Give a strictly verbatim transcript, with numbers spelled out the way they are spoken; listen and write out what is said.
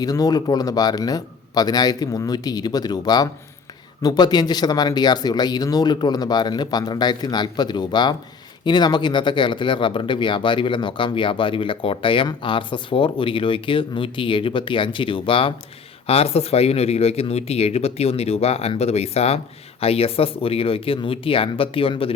ഇരുന്നൂറ് ലിറ്റർ കൊള്ളുന്ന ബാരലിന് പതിനായിരത്തി മുന്നൂറ്റി ഇരുപത് രൂപ. മുപ്പത്തിയഞ്ച് ശതമാനം D R C ഉള്ള ഇരുന്നൂറ് ലിറ്റർ കൊള്ളുന്ന ബാരലിന് പന്ത്രണ്ടായിരത്തി നാൽപ്പത് രൂപ. ഇനി നമുക്ക് ഇന്നത്തെ കേരളത്തിലെ റബ്ബറിന്റെ വ്യാപാരി വില നോക്കാം. വ്യാപാരി വില Kottayam R S S four ഒരു കിലോയ്ക്ക് നൂറ്റി എഴുപത്തി അഞ്ച് രൂപ. R S S ഫൈവിന് ഒരു കിലോയ്ക്ക് നൂറ്റി എഴുപത്തി ഒന്ന് രൂപ അൻപത് പൈസ. I S S ഒരു കിലോയ്ക്ക് നൂറ്റി അൻപത്തി ഒൻപത്.